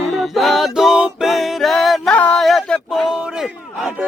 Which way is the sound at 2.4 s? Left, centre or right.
Centre.